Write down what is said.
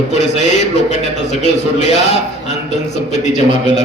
कोळे साहेब, लोकांनी आता सगळं सोडलं या आणि धन संपत्तीच्या मागे.